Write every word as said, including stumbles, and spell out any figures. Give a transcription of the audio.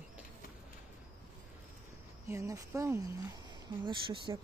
Я не впевнена, але щось як.